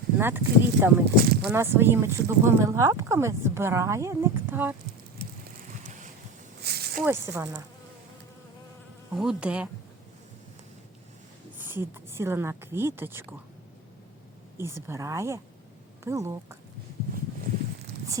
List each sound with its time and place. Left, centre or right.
0.2 s speech: centre
1.0 s speech: right
1.5 s speech: centre
6.6 s snake: right
7.0 s speech: centre
9.1 s insect: centre
11.6 s speech: centre
14.6 s speech: centre